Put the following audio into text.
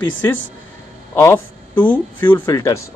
Pieces of two fuel filters.